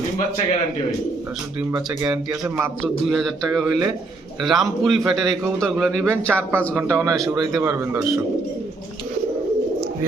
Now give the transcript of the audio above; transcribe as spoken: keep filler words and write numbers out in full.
ডিম বাচ্চা গ্যারান্টি ভাই। দর্শক, ডিম বাচ্চা গ্যারান্টি আছে। মাত্র দুই হাজার টাকা হইলে রামপুরি ফ্যাটের এই কবুতরগুলো নেবেন, চার পাঁচ ঘন্টা অনায়াসে উড়াইতে পারবেন দর্শক।